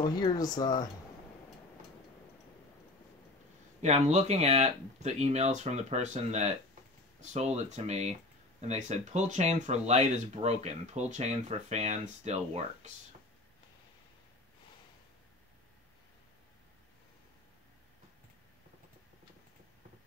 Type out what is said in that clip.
So here's Yeah, I'm looking at the emails from the person that sold it to me, and they said, pull chain for light is broken. Pull chain for fan still works.